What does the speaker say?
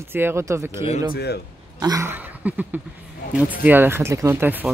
צייר אותו וכאילו. זה צייר. אני רציתי ללכת לקנות את העפרונות.